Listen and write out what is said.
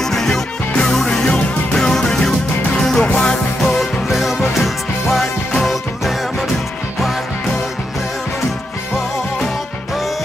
To you, do to you, do to you, do the white oak lemon juice, white oak lemon juice, white oak lemon juice. Oh, oh.